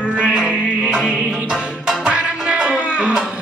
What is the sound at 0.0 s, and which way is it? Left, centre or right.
Music, right.